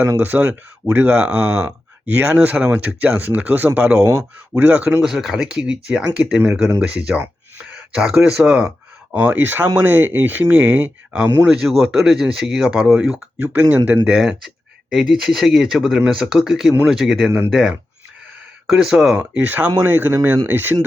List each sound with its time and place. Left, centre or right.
0.2 s speech: right
4.0 s speech: right
5.0 s speech: centre
7.6 s a sound: centre
8.2 s speech: centre
11.4 s speech: centre
13.4 s speech: right
14.1 s speech: centre; by 20.7 s right